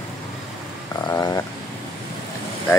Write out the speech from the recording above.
Đó. Để.